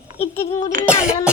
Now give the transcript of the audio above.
ഇത്തിരി കൂടി നമ്മൾ.